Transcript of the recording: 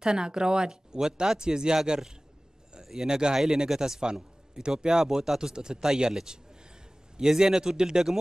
ተናግረዋል። ወጣት የዚህ ሀገር የነገ ኃይል፣ የነገ ተስፋ ነው። ኢትዮጵያ በወጣት ውስጥ ትታያለች። የዚህ አይነቱ እድል ደግሞ